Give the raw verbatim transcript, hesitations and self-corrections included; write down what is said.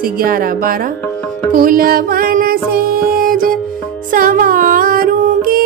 ग्यारह बारह। फूलवन सेज सवारूंगी।